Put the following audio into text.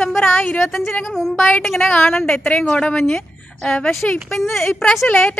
December ആ 25-നൊക്കെ മുമ്പായിട്ട് ഇങ്ങനെ കാണണ്ടേ ഇത്രയും കോടമഞ്ഞ്. പക്ഷേ ഇപ്പം ഇന്ന് ഇപ്രാവശ്യം ലേറ്റ്.